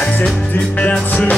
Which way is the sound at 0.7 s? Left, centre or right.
Left.